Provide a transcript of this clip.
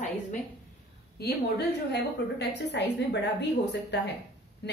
Size में। ये model जो है वो प्रोटोटाइप से साइज में बड़ा भी हो सकता है।